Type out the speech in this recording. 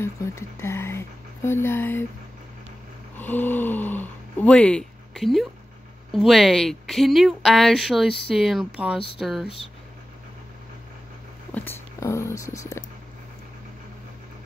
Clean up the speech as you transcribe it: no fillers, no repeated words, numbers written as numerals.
You're going to die for life. Wait, can you actually see imposters? What? Oh, this is it.